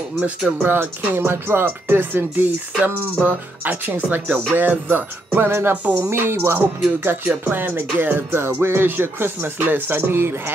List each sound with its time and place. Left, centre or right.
0.2 s speech: centre
0.7 s speech: right